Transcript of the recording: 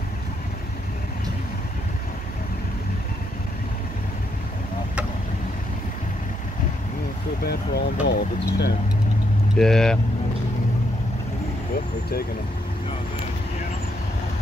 I feel bad for all involved. It's a shame. Yeah. Yep, they're taking them.